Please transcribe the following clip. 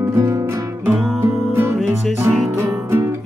No necesito.